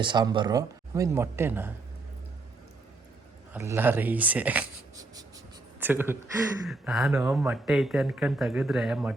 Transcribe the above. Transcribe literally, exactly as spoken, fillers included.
ಸಾಂಬಾರು. ಇದು ಮೊಟ್ಟೆನಾ? ಅಲ್ಲ, ರೈಸೇ. ನಾನು ಮೊಟ್ಟೆ ಐತೆ ಅನ್ಕೊಂಡು ತೆಗೆದ್ರೆ ಮೊಟ್ಟೆ.